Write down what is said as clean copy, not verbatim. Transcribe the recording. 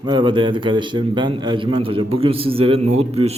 Merhaba değerli kardeşlerim, ben Ercüment Hoca. Bugün sizlere nohut büyüsü